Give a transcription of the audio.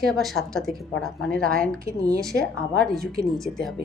আবার 7টা থেকে পড়া, মানে রায়ানকে নিয়ে এসে আবার রিজুকে নিয়ে যেতে হবে।